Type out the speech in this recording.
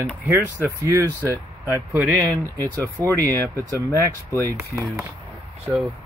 And here's the fuse that I put in. It's a 40 amp, it's a Maxblade fuse. So